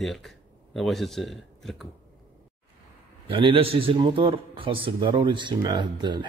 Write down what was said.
ديالك الا بغيتي تركبو. يعني الا شريتي الموتور خاصك ضروري تشري معاه.